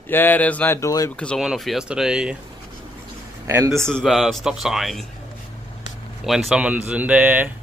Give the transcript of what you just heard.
Yeah, there's no door because I went off yesterday. And this is the stop sign. When someone's in there.